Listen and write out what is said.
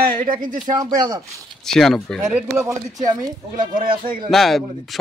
হ্যাঁ, এটা কিনছি 96,000। 96। হ্যাঁ, রেটগুলো বলে দিচ্ছি আমি, ওগুলা ঘরে আছে, এগুলো না।